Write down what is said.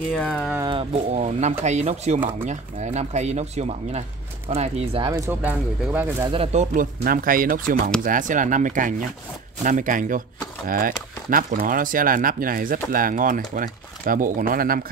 Bộ 5 khay inox siêu mỏng nhá. Đấy, 5 khay inox siêu mỏng như này. Con này thì giá bên shop đang gửi tới các bác cái giá rất là tốt luôn. 5 khay inox siêu mỏng giá sẽ là 50 cành nhá. 50 cành thôi. Đấy, nắp của nó sẽ là nắp như này rất là ngon này con này. Và bộ của nó là 5.